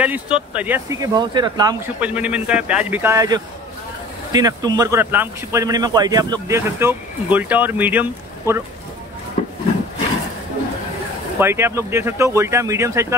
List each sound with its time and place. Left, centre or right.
0.0 s a man's voice: centre
9.4 s a sound: left
11.3 s a man's voice: centre